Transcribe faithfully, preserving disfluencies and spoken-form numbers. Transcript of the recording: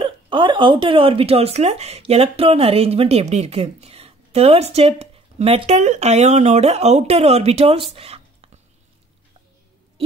R outer ஆர்பிட்டால்ஸில் electron arrangement எப்படி இருக்குது. Third step, metal அயானோட outer orbitals.